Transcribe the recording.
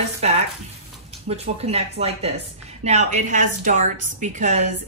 This back, which will connect like this. Now it has darts because